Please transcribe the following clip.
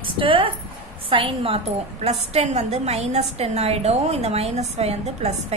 Next sign மாற்றுவோம். +10 வந்து -10 ஆகிடும். இந்த -5 வந்து +5.